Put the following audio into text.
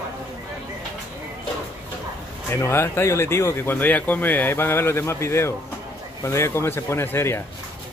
Enojada está, yo les digo que cuando ella come, ahí van a ver los demás videos. Cuando ella come se pone seria.